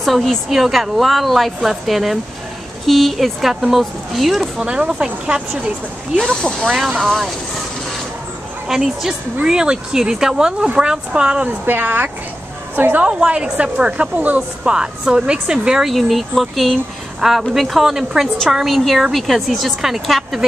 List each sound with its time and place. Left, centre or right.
0.0 s speech: centre
6.3 s speech: centre
6.8 s speech: centre
8.6 s speech: centre
11.4 s a woman's voice: right
13.0 s speech: centre
14.7 s speech: centre
15.8 s speech: centre